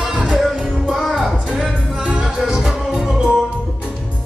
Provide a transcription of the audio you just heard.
I'll tell you why. Just come on aboard.